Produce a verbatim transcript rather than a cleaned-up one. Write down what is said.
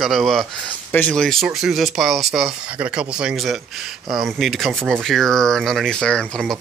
Got to uh, basically sort through this pile of stuff. I got a couple things that um, need to come from over here and underneath there and put them up.